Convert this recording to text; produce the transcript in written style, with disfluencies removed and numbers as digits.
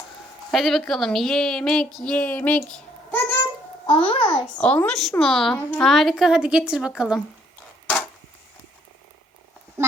Hadi bakalım yemek yemek. Tadım olmuş. Olmuş mu? Harika, hadi getir bakalım.